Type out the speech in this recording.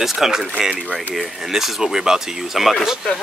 This comes in handy right here, and this is what we're about to use. I'm about to.